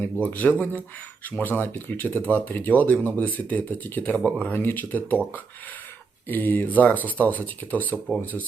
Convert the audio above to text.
Блок живлення, що можна навіть підключити 2-3 діоди, і воно буде світити, тільки треба ограничити ток. І зараз осталося тільки то все повністю.